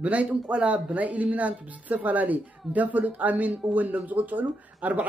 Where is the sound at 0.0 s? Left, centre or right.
Right.